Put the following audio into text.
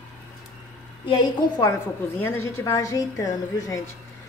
E aí, conforme for cozinhando, a gente vai ajeitando, viu, gente?